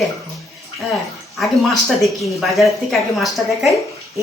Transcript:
দেখো, হ্যাঁ, আগে মাছটা দেখিনি, বাজারের থেকে আগে মাছটা দেখাই।